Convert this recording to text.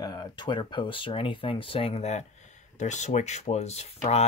Twitter posts or anything saying that their Switch was fried.